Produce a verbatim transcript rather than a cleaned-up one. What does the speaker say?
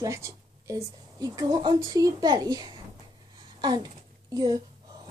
Stretch is you go onto your belly and you.